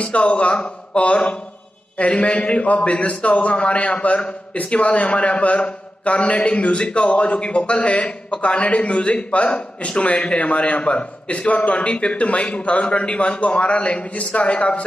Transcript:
का होगा और elementary of business का होगा हमारे यहाँ पर। इसके बाद हमारे यहाँ पर कार्नेटिक म्यूजिक का होगा जो कि वोकल है और कार्नेटिक म्यूजिक पर इंस्ट्रूमेंट है हमारे यहाँ पर। इसके बाद 25 मई 2021 को हमारा लैंग्वेजेस का है काफी।